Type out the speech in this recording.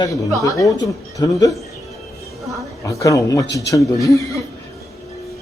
노는데? 좀 되는데? 아까는 엉망진창이더니?